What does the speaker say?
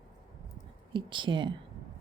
2.